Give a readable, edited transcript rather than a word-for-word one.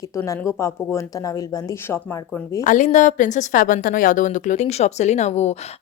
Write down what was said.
ನನಗೂ ಪಾಪುಗೂ ಅಂತ ನಾವಿಲ್ಲಿ ಬಂದು ಶಾಪ್ ಮಾಡ್ಕೊಂಡ್ವಿ. ಅಲ್ಲಿಂದ ಪ್ರಿನ್ಸಸ್ ಫ್ಯಾಬ್ ಅಂತಾನೋ ಯಾವುದೋ ಒಂದು ಕ್ಲೋತಿಂಗ್ ಶಾಪ್ಸಲ್ಲಿ ನಾವು.